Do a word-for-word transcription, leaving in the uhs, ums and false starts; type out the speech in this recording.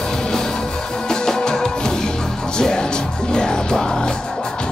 Видеть небо.